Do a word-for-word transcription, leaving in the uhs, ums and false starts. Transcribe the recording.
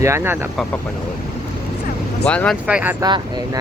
Yan na napapapanood. one one five ata eh.